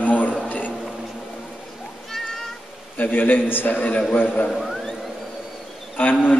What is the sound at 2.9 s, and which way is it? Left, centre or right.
Speech, left.